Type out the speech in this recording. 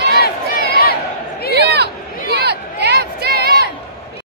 FCM! Wir, der FCM!